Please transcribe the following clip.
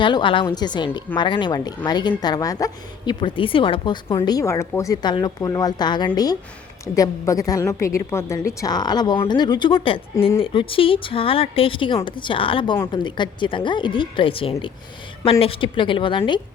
అలా ఉంచేసేయండి, మరగనివ్వండి. మరిగిన తర్వాత ఇప్పుడు తీసి వడపోసుకోండి. వడపోసి తలనొప్పి ఉన్న వాళ్ళు తాగండి, దెబ్బకి తలనొప్పి ఎగిరిపోద్దండి. చాలా బాగుంటుంది. రుచి కూడా రుచి చాలా టేస్టీగా ఉంటుంది, చాలా బాగుంటుంది. ఖచ్చితంగా ఇది ట్రై చేయండి. మన నెక్స్ట్ టిప్లోకి వెళ్ళిపోదండి.